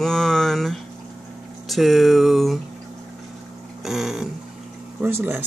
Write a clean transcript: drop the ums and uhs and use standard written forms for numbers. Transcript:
1, 2, and where's the last?